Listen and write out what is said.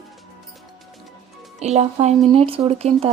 ఇలా 5 మినిట్స్ ఉడికిన.